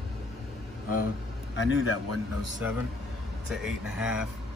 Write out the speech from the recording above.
Oh, I knew that wasn't no 7. It's an 8.5.